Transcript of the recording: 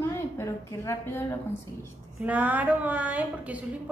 Ay, pero qué rápido lo conseguiste. Claro, mae, porque eso es lo importante.